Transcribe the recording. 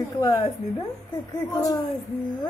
Классный, да? Какой классный, а?